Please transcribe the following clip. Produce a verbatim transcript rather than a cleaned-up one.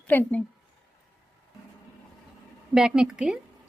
Front neck. Back నెక్కి.